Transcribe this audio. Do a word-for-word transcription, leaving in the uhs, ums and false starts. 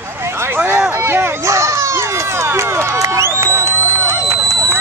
Oh yeah, yeah, yeah. Beautiful, beautiful.